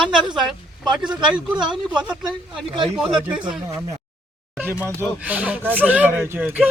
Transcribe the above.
आणणार आहे साहेब. बाकीचं काही करू आम्ही बोलत नाही आणि काही बोलत नाही साहेब. आम्ही माणसं पण मग काय करायचे?